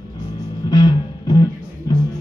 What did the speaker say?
(no speech)